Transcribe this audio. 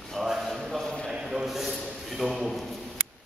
Alright, so you've got something that you can go with this, you don't move.